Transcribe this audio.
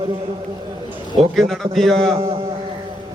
ഒക്കെ നടത്തിയ.